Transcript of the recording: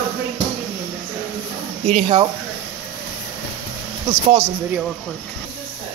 You need help? Let's pause the video real quick.